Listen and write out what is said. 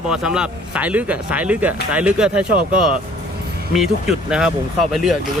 บอร์ดสำหรับสายลึกอ่ะสายลึกอ่ะสายลึกอ่ะถ้าชอบก็ มีทุกจุดนะครับผมเข้าไปเลือกดู